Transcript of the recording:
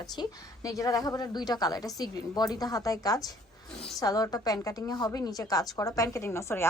আছি। নেক্সট যেটা দেখাবো এটা দুইটা কালার, এটা সি গ্রিন, বডিতে হাতায় কাজ, সালোয়ারটা প্যান কাটিং এ হবে, নিচে কাজ করা, প্যান কাটিং না সরি।